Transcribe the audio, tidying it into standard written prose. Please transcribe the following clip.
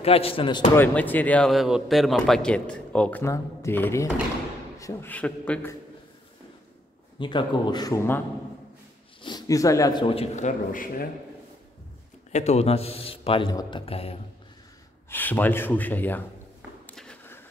Качественный стройматериалы, вот термопакет, окна, двери. Все, шик-пык. Никакого шума. Изоляция очень хорошая. Это у нас спальня вот такая. Большущая.